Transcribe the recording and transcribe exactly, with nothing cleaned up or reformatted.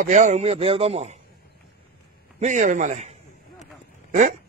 ဘယ်ရတော့မင်းဘယ်တော့မမင်းရဘယ်မှာလဲဟမ်။